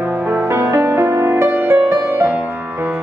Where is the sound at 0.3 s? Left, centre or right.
Right.